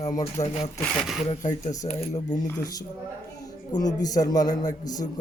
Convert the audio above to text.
আমার জায়গা আত্মসাৎ করে খাইতেছে, আইলো ভূমিদস্যু, কোনো বিচার মানে না কিছু।